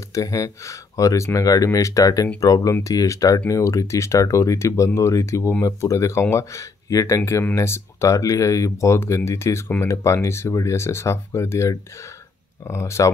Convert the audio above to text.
करते हैं। और इसमें गाड़ी में स्टार्टिंग प्रॉब्लम थी, स्टार्ट नहीं हो रही थी, स्टार्ट हो रही थी बंद हो रही थी, वो मैं पूरा दिखाऊंगा। ये टंकी हमने उतार ली है, ये बहुत गंदी थी, इसको मैंने पानी से बढ़िया से साफ़ कर दिया, साबुन।